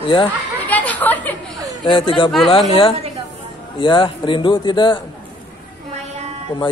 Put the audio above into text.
Ya. 3 tahun. 3 bulan ya. Ya, rindu tidak? Lumayan.